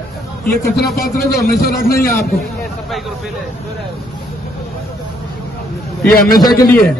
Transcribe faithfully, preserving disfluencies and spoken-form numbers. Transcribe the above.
ये कचरा पात्र तो हमेशा रखना ही है आपको, ये हमेशा के लिए।